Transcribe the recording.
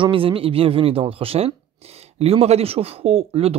Bonjour mes amis et bienvenue dans notre chaîne. اليوم غادي نشوفوا le.